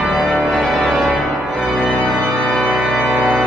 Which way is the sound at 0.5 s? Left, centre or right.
Centre.